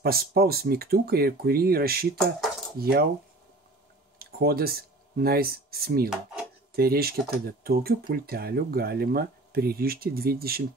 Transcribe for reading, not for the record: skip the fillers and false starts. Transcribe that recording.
Paspaus mygtuką, ir kurį įrašyta jau kodas Nice Smilo. Tai reiškia, tada tokiu pulteliu galima pririšti 20.